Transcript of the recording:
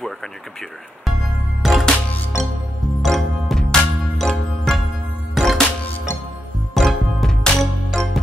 Work on your computer.